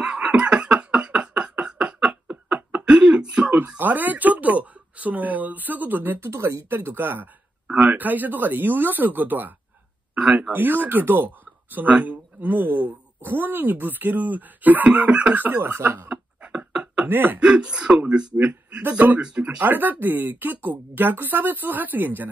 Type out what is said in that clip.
そうです。あれ、ちょっと、そういうことネットとかで言ったりとか、はい。会社とかで言うよ、そういうことは。はいはい。言うけど、もう、本人にぶつける質問としてはさ、ねえ。そうですね。だって、そうですね。あれだって結構逆差別発言じゃない。